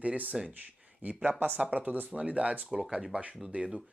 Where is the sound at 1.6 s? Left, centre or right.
Right.